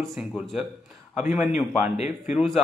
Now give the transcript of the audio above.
Singh Gurjar, Abhimanyu Pandey, Firoz.